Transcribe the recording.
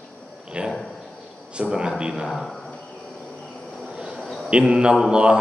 Ya, setengah dinar. Innallaha.